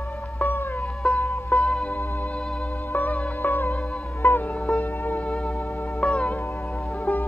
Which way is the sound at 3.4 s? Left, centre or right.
Left.